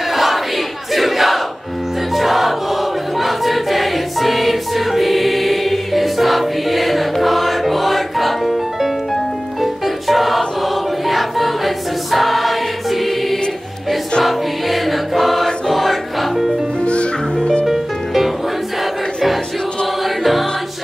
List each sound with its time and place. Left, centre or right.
0.1 s battle cry: centre
2.1 s music: centre
11.1 s choir: centre
14.2 s music: centre
16.8 s music: left
17.6 s music: centre